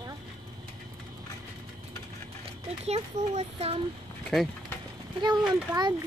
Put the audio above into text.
Be careful with them. Okay. I don't want bugs.